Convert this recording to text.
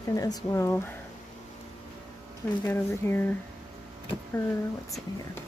And as well, what we got over here, her, what's in here?